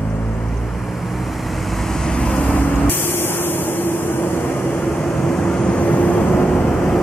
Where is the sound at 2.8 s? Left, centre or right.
Left.